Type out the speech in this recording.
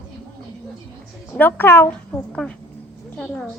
이렇게 하고 보니까 있잖아.